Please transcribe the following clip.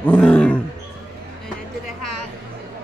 And I did a hat.